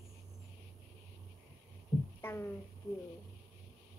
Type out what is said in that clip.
Thank you.